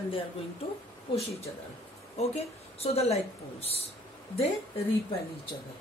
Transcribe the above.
They are going to push each other. Okay, so the like poles, they repel each other.